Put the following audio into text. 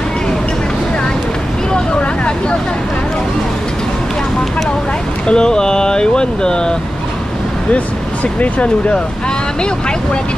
Hello, I want this signature noodle. 啊，没有排骨了，给。